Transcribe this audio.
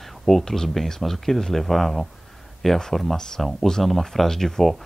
outros bens, mas o que eles levavam é a formação. Usando uma frase de vó,